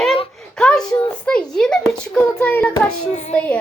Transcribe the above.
Karşınızda yeni bir çikolatayla karşınızdayım.